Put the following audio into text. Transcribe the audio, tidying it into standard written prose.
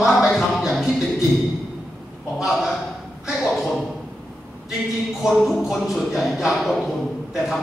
ไปทำอย่างที่เป็นจริง บอกว่านะให้อดทน จริงๆคนทุกคนส่วนใหญ่อยากอดทนแต่ทำ